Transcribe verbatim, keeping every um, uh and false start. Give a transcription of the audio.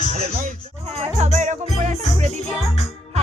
হ্যাঁ, সবাই এরকম করে একটা ঘুরে দিবি।